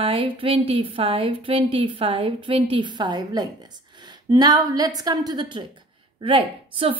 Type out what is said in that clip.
25, 25, 25, like this. Now let's come to the trick. Right. So